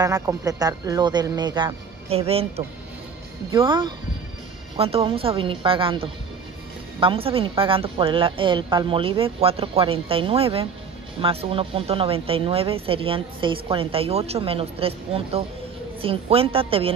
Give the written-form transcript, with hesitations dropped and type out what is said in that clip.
Van a completar lo del mega evento. Yo, ¿cuánto vamos a venir pagando? Vamos a venir pagando por el Palmolive 4.49 más 1.99 serían 6.48 menos 3.50 te viene.